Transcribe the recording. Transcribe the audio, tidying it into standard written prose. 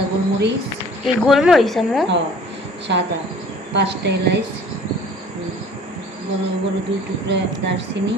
গোলমরিচ। এই গোলমরিচ আম্মু? হ্যাঁ, সাদা 5টা এলাচ, বড় বড় 2 টুকরা দারচিনি।